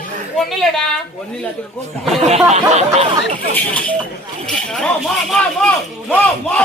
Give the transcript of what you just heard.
ஒண்ணு இல்லடா. ஒண்ணு இல்லாததுக்கு கூப்பிட்டா. மோ மோ மோ மோ மோ மோ.